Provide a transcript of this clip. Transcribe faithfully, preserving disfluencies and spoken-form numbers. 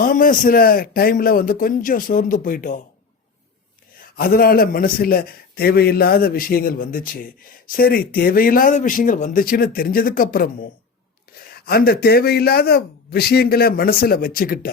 நாம சில டைமில் வந்து கொஞ்சம் சோர்ந்து போயிட்டோம். அதனால் மனசில் தேவையில்லாத விஷயங்கள் வந்துச்சு. சரி, தேவையில்லாத விஷயங்கள் வந்துச்சுன்னு தெரிஞ்சதுக்கப்புறமும் அந்த தேவையில்லாத விஷயங்களை மனசில் வச்சுக்கிட்டா.